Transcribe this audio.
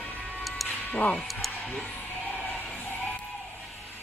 Wow.